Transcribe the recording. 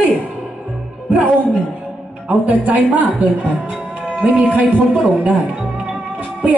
พระองค์เนี่ยเอาแต่ใจมากเกินไป ไม่มีใครทนพระองค์ได้